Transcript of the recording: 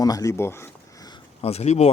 На Глібова. А з Глібова.